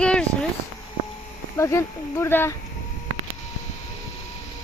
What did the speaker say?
Görürsünüz. Bakın burada.